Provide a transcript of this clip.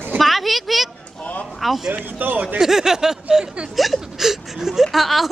มาพริกพริก เอา เจออีโต้เจอ เอาเอา